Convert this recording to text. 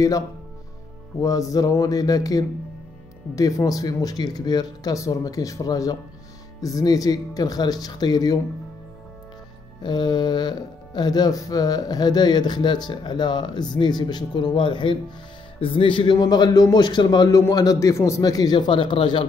والزرهوني، لكن ال défense فيه مشكل كبير. كاسور ما كاينش في الرجاء، الزنيتي كان خارج التغطية اليوم. أهداف هدايا دخلات على الزنيتي باش نكونوا واضحين. الزنيتي اليوم ما غنلوموش أكثر ما غنلومو ان ال défense ما كاينش ديال فريق الرجاء.